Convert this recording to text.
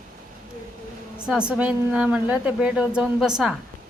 सासूबाईंना म्हणलं ते बेडवर जाऊन बसा.